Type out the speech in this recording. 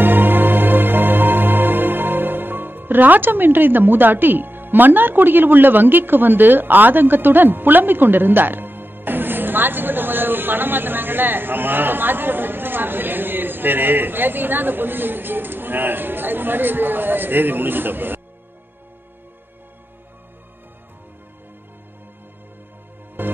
ராஜம் என்ற இந்த மூதாட்டி மன்னார்குடியில் உள்ள வங்கிக்கு வந்து ஆதங்கத்துடன் புலம்பிக் கொண்டிருந்தார். பணம் மாத்தினாங்கல்ல, சரி, நேற்றுக்கு தான் அந்த பொண்ணு சொல்லிச்சு. அதுக்கு முன்னாடி தேதி முடிஞ்சிட்டப்ப.